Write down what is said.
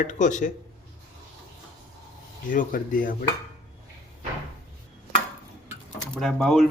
વાટકો છે, ઝીરો કરી દઈએ આપણે. આપણા બાઉલ.